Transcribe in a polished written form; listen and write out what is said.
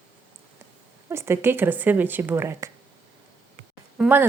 Ось такий красивий чебурек. У мене